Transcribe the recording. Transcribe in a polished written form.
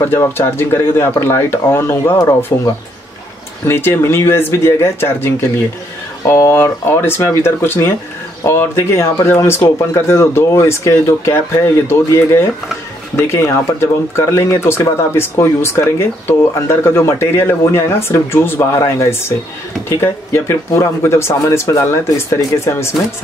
पर जब आप चार्जिंग करेंगे तो यहाँ पर लाइट ऑन होगा और ऑफ होगा। नीचे मिनी USB दिया गया है चार्जिंग के लिए। और इसमें अब इधर कुछ नहीं है। और देखिए यहाँ पर जब हम इसको ओपन करते हैं तो दो इसके जो कैप है ये दो दिए गए हैं। देखिए यहाँ पर जब हम कर लेंगे तो उसके बाद आप इसको यूज़ करेंगे तो अंदर का जो मटेरियल है वो नहीं आएगा, सिर्फ जूस बाहर आएगा इससे, ठीक है। या फिर पूरा हमको जब सामान इसमें डालना है तो इस तरीके से हम इसमें।